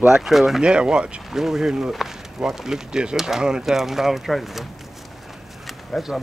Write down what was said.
Black trailer? Yeah, watch. Go over here and look. Watch. Look at this. That's a $100,000 trailer, bro. That's a